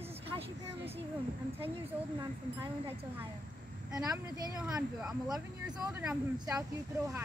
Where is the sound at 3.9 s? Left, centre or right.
Centre.